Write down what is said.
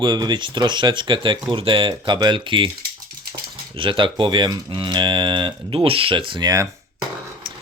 Mogłyby być troszeczkę te kurde kabelki, że tak powiem, dłuższe, nie?